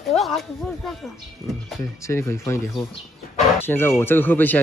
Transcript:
我还是放这个。嗯，对，这里可以放一点货。现在我这个后备箱。